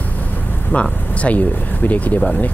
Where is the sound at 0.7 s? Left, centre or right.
Left.